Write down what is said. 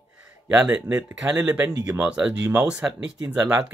Ja, keine lebendige Maus. Also die Maus hat nicht den Salat